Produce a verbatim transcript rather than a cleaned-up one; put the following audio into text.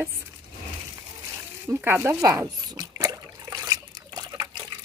Em cada vaso.